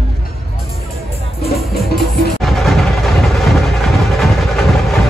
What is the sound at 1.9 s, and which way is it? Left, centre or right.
Music, centre.